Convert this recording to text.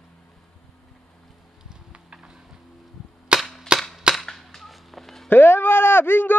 Et voilà, bingo!